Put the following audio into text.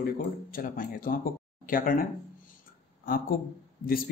Code चला पाएंगे। तो आपको क्या करना है, आपको दिस.